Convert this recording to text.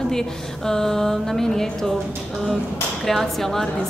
Na meni je eto kreacija Lardi.